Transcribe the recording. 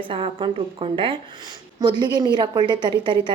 ಸಹ ಹಾಕ್ಕೊಂಡು ರುಬ್ಕೊಂಡೆ. ಮೊದಲಿಗೆ ನೀರು ಹಾಕ್ಕೊಳ್ದೆ ತರಿ ತರಿ.